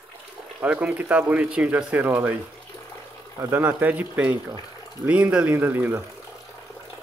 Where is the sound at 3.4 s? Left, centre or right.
Right.